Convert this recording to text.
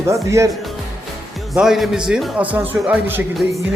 Diğer dairemizin asansör aynı şekilde yine.